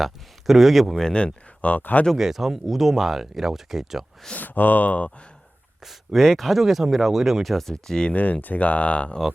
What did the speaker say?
그리고 여기 보면은 가족의 섬 우도마을이라고 적혀 있죠. 왜 가족의 섬이라고 이름을 지었을지는 제가